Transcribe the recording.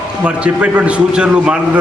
వారు చెప్పేటువంటి సూచనలు, మార్గదర్శకాలు.